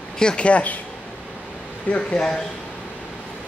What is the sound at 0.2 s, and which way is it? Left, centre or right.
Speech, left.